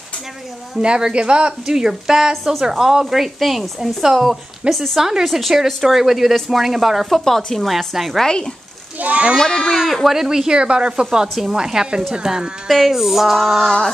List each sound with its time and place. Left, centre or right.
0.7 s speech: centre
1.8 s speech: centre
5.2 s a sound: centre
9.0 s speech: right
10.0 s speech: centre
12.6 s a sound: centre